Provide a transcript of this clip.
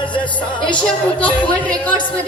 Asia book of world records मध्ये.